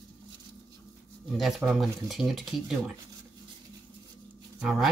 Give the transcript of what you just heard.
And that's what I'm going to continue to keep doing. All right.